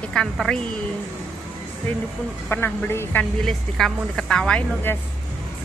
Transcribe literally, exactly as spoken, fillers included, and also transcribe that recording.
Ikan teri. Rindu pun pernah beli ikan bilis di kampung, diketawain loh guys.